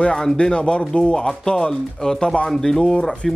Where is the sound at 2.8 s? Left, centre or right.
Left.